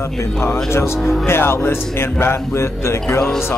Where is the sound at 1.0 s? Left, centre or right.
Centre.